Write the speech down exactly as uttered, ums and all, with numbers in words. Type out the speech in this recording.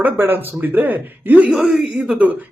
ಕೊಡೋದ್ ಬೇಡ ಅಂತ ಸುಮ್ಮನಿದ್ರೆ ಇದು ಇದು.